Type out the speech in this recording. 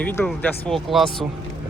Видел для свого класу.